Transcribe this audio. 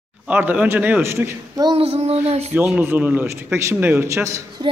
Arda, önce neyi ölçtük? Yolun uzunluğunu ölçtük. Yolun uzunluğunu ölçtük. Peki şimdi neyi ölçeceğiz?